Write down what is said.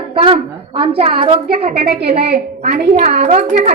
काम आमच्या आरोग्य खात्याने केलंय आणि ह्या आरोग्य.